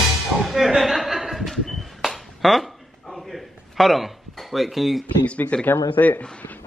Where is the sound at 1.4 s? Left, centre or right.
Centre.